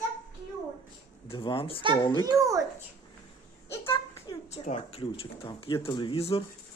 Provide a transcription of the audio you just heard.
Ключ. Диван, столик. Ключ. І там ключик. Так, ключик, так. Є телевізор.